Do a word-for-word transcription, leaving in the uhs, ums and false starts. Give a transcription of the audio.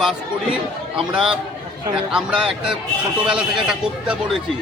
বাস করি। আমরা আমরা একটা ছোটবেলা থেকে একটা কবিতা পড়েছি।